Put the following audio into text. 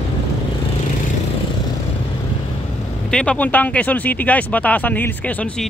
Ito yung papuntang Quezon City guys, Batasan Hills, Quezon City.